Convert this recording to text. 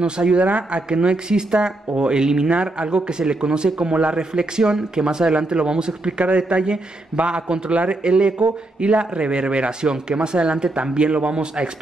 Nos ayudará a que no exista o eliminar algo que se le conoce como la reflexión, que más adelante lo vamos a explicar a detalle. Va a controlar el eco y la reverberación, que más adelante también lo vamos a explicar.